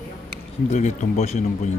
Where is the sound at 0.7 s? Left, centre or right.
Left.